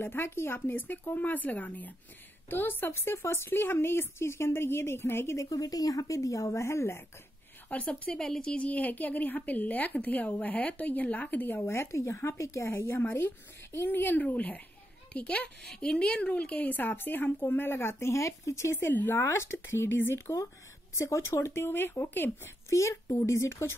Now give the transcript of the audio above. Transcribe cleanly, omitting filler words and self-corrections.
था कि आपने इसमें कॉमास लगाने हैं। तो सबसे फर्स्टली हमने इस चीज के अंदर ये देखना है कि देखो बेटे यहाँ पे दिया हुआ है लाख, और सबसे पहली चीज ये है कि अगर यहाँ पे लाख दिया हुआ है तो यह लाख दिया हुआ है तो यहाँ पे क्या है, ये हमारी इंडियन रूल है, ठीक है। इंडियन रूल के हिसाब से हम कोमा लगाते हैं पीछे से लास्ट 3 डिजिट को छोड़ते हुए, ओके, फिर 2 डिजिट को।